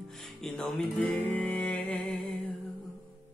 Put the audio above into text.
E não me deu.